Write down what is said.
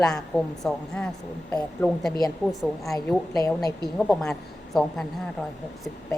ลาคม 2508 ลงทะเบียนผู้สูงอายุแล้วในปีงบประมาณ 2568